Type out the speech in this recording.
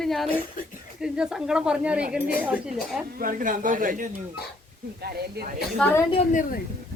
ഞാൻ ഇതിന്റെ സങ്കടം പറഞ്ഞറിയിക്കേണ്ട ആവശ്യമില്ല. പറയേണ്ടി വന്നിരുന്നു.